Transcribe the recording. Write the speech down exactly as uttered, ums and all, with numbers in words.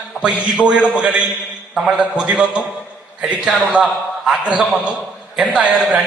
അപ്പൊ ഈഗോയുടെ മുകളിൽ നമ്മളുടെ കൊതി വന്നു, കഴിക്കാനുള്ള ആഗ്രഹം വന്നു. എന്തായാലും.